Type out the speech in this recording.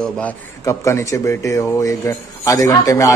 हो बाहर, कब का नीचे बैठे हो, एक आधे घंटे में।